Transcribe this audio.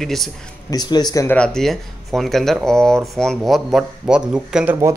Display इसके अंदर आती है फ़ोन के अंदर। और फ़ोन बहुत बहुत बहुत लुक के अंदर बहुत।